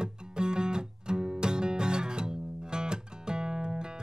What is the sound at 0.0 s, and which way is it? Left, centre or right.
Music, right.